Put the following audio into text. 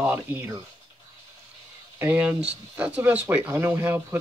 Eater. And that's the best way I know how to put